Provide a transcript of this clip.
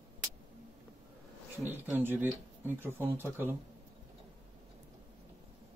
Şimdi ilk önce bir mikrofonu takalım.